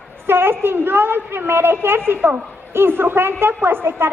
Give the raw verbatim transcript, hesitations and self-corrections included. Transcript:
Se extinguió del primer ejército insurgente, pues se